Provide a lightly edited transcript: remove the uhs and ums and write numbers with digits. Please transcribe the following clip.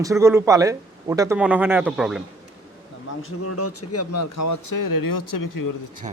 মাংসের গরু পালে ওটা তো মনে হয় না এত প্রবলেম। মাংস গরুটা হচ্ছে কি আপনার খাওয়াচ্ছে, রেডি হচ্ছে, বিক্রি করে দিচ্ছে।